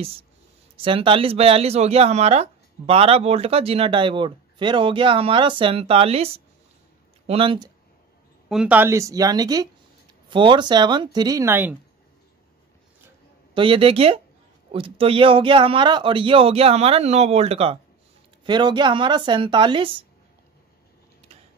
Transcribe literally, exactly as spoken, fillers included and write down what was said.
सैंतालीस बयालीस हो गया हमारा बारह वोल्ट का जीनर डायोड। फिर हो गया हमारा सैंतालीस उनतालीस यानी कि four seven three nine. तो ये देखिए, तो ये हो गया हमारा, और ये हो गया हमारा नौ वोल्ट का। फिर हो गया हमारा सैंतालीस।